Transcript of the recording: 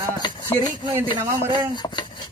Sirik nu intina mah meureun.